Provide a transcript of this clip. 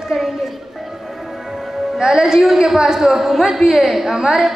करेंगे। लाला जी, उनके पास तो हुकूमत भी है, हमारे।